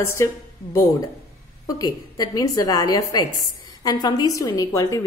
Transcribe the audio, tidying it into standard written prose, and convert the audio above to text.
Board. Okay, that means the value of x. And from these two inequality,